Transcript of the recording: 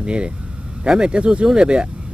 နည်းတယ်။ဒါပေမဲ့ testosterone level က